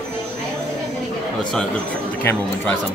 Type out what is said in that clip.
Oh, sorry, the camera woman try some.